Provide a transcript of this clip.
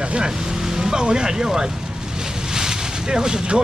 啥？200块啥？你过来，这个阁俗1箍。